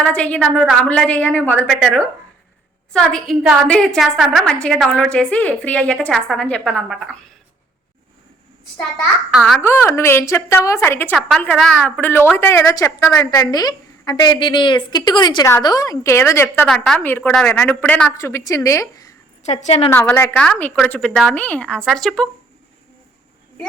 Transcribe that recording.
చెయ్యి, నన్ను రాముల్లా చెయ్యి అని మొదలు పెట్టారు. సో అది ఇంకా అదే చేస్తానరా, మంచిగా డౌన్లోడ్ చేసి ఫ్రీ అయ్యాక చేస్తానని చెప్పాను అనమాట. ఆగు, నువ్వేం చెప్తావో సరిగ్గా చెప్పాలి కదా. ఇప్పుడు లోహిత ఏదో చెప్తాదంటండి, అంటే దీని స్కిట్ గురించి కాదు, ఇంకేదో చెప్తుందంట, మీరు కూడా వినండి. ఇప్పుడే నాకు చూపించింది, చచ్చాను నవ్వలేక, మీకు కూడా చూపిద్దామని. సరే చెప్పు.